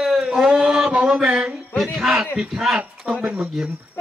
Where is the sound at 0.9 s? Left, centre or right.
Right.